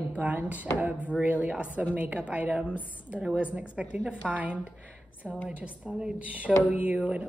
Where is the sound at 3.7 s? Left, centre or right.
Centre.